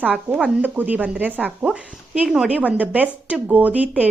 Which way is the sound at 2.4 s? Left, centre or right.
Right.